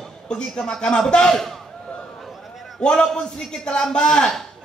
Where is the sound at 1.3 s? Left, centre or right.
Centre.